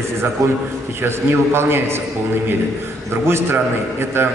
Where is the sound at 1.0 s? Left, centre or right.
Right.